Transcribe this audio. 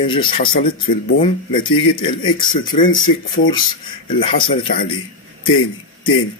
Changes حصلت في ال bone نتيجة ال extrinsic force اللي حصلت عليه. تاني تاني.